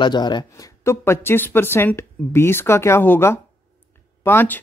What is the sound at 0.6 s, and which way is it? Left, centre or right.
Speech, left.